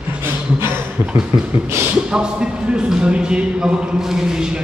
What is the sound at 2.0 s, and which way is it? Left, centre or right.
A man's voice, right.